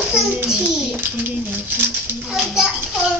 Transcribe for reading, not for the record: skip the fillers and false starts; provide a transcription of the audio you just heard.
Tea. Have that.